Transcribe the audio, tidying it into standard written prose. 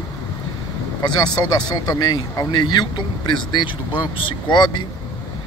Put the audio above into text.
Fazer uma saudação também ao Neilton, presidente do Banco Sicoob.